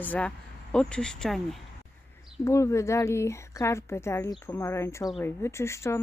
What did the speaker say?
Za oczyszczanie. Bulwy dali, karpy dali pomarańczowej wyczyszczone.